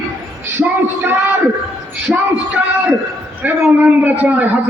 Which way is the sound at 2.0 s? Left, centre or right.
Centre.